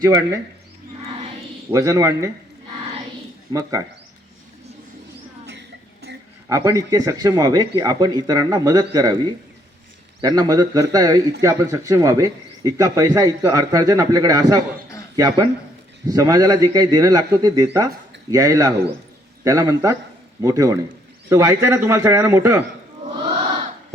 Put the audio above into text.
वाढणे, वजन वाढणे, मग काय? आपण इतके सक्षम व्हावे की आपण इतरांना मदत करावी, त्यांना मदत करता यावी, इतके आपण सक्षम व्हावे, इतका पैसा, इतकं अर्थार्जन आपल्याकडे असावं की आपण समाजाला जे काही देणं लागतं ते देता यायला हवं. त्याला म्हणतात मोठे होणे. तर व्हायचं ना तुम्हाला सगळ्यांना मोठं?